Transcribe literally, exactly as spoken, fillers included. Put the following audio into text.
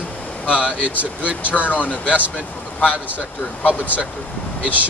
Uh, it's a good turn on investment from the private sector and public sector. It